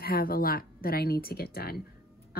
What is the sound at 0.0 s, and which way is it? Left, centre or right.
Speech, left.